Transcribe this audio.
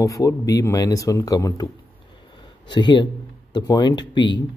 4, B minus 1 comma 2. So here the point P